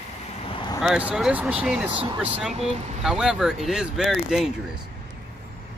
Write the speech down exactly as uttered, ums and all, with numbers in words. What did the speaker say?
All right, so this machine is super simple. However, it is very dangerous.